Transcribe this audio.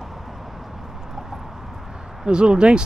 Those little dinks